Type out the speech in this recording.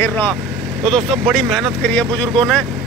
रहा। तो दोस्तों बड़ी मेहनत करी है बुजुर्गों ने।